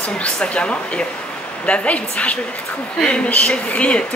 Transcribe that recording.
12 sacs à main et la veille, je me disais, ah, je vais les retrouver, mes chéris et tout.